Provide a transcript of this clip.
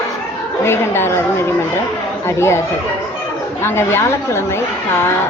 மெய்கண்டார் அருள்நெறி மன்ற அடியார்கள். நாங்கள் வியாழக்கிழமை.